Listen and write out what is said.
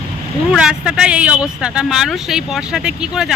পুরো রাস্তাটাই এই অবস্থা। তা মানুষ এই বর্ষাতে কি করে?